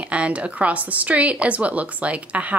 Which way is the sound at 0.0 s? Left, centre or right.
Right.